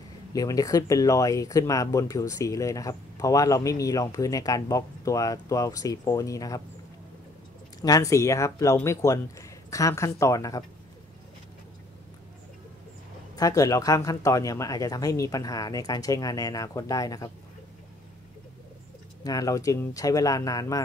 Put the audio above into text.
หรือมันจะขึ้นเป็นรอยขึ้นมาบนผิวสีเลยนะครับ เพราะว่าเราไม่มีรองพื้นในการบล็อกตัวสีโป๊นี้นะครับ งานสีครับ เราไม่ควรข้ามขั้นตอนนะครับ ถ้าเกิดเราข้ามขั้นตอนเนี่ยมันอาจจะทำให้มีปัญหาในการใช้งานในอนาคตได้นะครับ งานเราจึงใช้เวลานานมาก